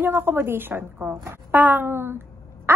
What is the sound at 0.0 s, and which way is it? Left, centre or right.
A woman's voice, right.